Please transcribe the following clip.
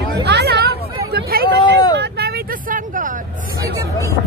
I know. The pagan moon god married the sun god.